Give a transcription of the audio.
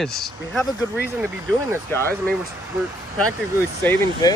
We have a good reason to be doing this, guys. I mean, we're practically saving fish.